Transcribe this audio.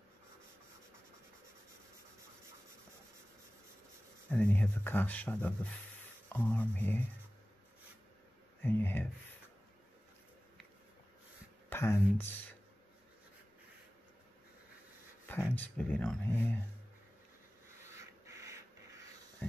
And then you have the cast shadow of the arm here. Then you have pants moving on here.